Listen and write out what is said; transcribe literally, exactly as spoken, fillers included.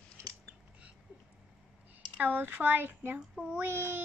I will try it now. Wee.